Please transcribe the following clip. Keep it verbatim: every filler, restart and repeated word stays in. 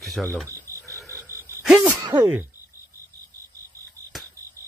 이렇게 잘 나오냐.